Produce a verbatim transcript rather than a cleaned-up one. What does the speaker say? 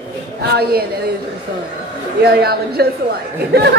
Oh yeah, that is your son. Yeah, y'all look just alike.